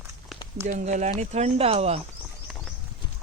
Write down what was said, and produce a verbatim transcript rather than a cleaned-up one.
जंगल आणि थंड हवा.